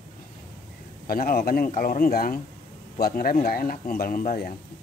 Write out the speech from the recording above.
Soalnya kalau kenceng, kalau renggang buat ngerem nggak enak, ngembal-ngembal ya.